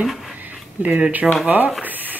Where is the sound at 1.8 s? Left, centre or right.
Right.